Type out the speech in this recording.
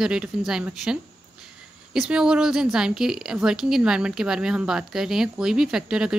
The rate of enzyme action. इसमें overall enzyme के working environment के बारे में हम बात कर रहे हैं। कोई भी फैक्टर अगर